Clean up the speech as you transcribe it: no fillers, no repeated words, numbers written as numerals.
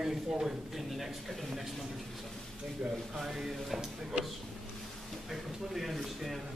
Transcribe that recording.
Forward in the next month or two, so. Thank you, Adam. I completely understand.